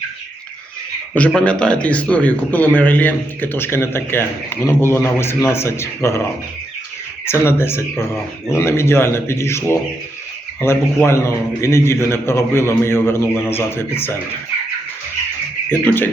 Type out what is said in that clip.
Може, пам'ятаєте історію, купили ми реле, тільки трошки не таке. Воно було на 18 програм. Це на 10 програм. Воно нам ідеально підійшло, але буквально і неділю не поробило, ми його вернули назад в Епіцентр. І тут як